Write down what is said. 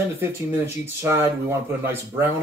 10 to 15 minutes each side. We want to put a nice brown